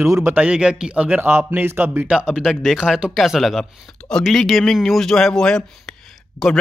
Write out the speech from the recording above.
ज़रूर बताइएगा कि अगर आपने इसका बीटा अभी तक देखा है तो कैसा लगा। तो अगली गेमिंग न्यूज़ जो है वो है।